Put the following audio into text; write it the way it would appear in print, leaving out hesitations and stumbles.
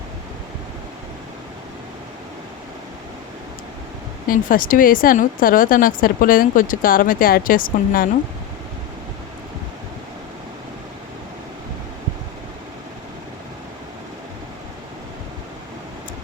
నేను ఫస్ట్ వేసాను, తర్వాత నాకు సరిపోలేదని కొంచెం కారం అయితే యాడ్ చేసుకుంటున్నాను.